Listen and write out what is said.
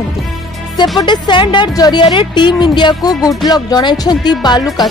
ସେପଟେ sand art ଜରିଆରେ team ଇଣ୍ଡିଆକୁ ଗୁଡ୍ ଲକ୍ ଜଣାଇଛନ୍ତି ବାଲୁକା।